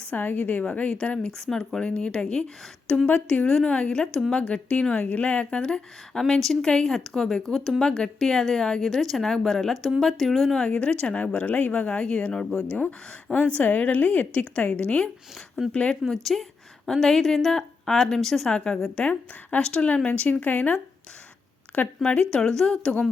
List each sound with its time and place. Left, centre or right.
0.1 s a woman's voice: left
1.3 s a woman's voice: centre
1.8 s a woman's voice: left; by 7.8 s centre
7.8 s a woman's voice: centre
10.7 s speech: centre
13.3 s a woman's voice: left
14.8 s speech: left
16.0 s a woman's voice: centre
18.9 s a woman's voice: left
22.0 s a woman's voice: left